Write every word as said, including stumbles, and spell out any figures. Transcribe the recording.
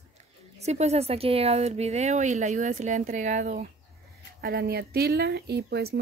Sí, pues hasta aquí ha llegado el video y la ayuda se le ha entregado a la niña Tila y pues.